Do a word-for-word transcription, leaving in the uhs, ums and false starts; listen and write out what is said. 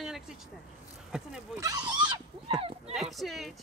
Nekřičte, ať se nebojí. Nekřič.